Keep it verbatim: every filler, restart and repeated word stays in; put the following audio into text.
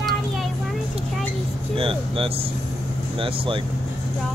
Daddy, I wanted to try these too. Yeah, that's that's like.